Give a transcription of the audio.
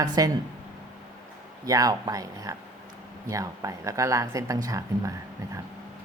เส้น ยาวออกไปนะครับ ยาวออกไปแล้วก็ลากเส้นตั้งฉากขึ้นมานะครับ